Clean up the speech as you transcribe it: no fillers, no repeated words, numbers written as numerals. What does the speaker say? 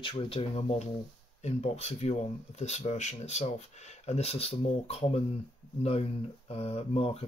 Which we're doing a model inbox review on of this version itself, and this is the more common known mark.